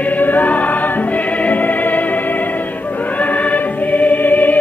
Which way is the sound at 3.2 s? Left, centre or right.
Left.